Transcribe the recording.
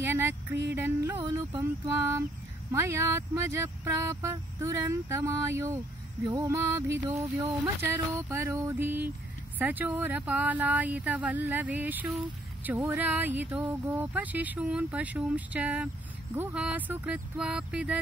क्रीडन् लोलुपं त्वां मयात्मज प्राप दुरन्तमायो व्योमाभिदो व्योमचरोपरोधि सचोरपालायितवल्लवेषु चोरायितो गोपशिशून् पशूंश्च गुहासु कृत्वा।